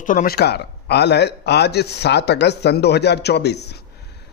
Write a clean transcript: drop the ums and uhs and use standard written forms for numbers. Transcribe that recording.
दोस्तों नमस्कार। आज 7 अगस्त सन 2024।